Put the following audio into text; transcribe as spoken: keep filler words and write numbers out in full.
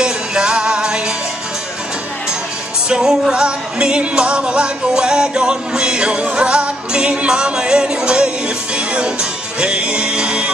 Tonight. So rock me, mama, like a wagon wheel. Rock me, mama, any way you feel. Hey.